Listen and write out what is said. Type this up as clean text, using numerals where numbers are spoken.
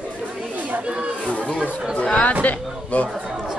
Uno, due. Scusate. No.